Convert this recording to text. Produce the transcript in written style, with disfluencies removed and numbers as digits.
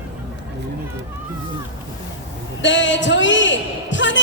네, 저희 탄핵.